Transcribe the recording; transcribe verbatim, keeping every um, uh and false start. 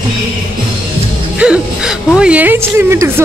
ஓ, age லிமிட்டுக்கு.